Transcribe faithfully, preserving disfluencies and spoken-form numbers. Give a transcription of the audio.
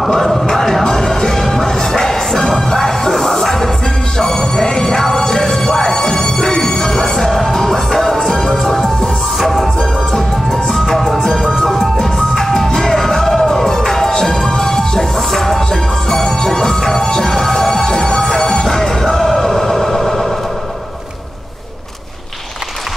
Money, money, money, money stacks in my back. My life a T V show, hang out, just watch. Three, what's up? What's up? To the twenty, welcome to the twenty, welcome to the twenty. Yeah, no. Shake, shake, what's up? Shake, what's up? Shake, what's up? Shake, what's up? Shake, what's up? Yeah, no.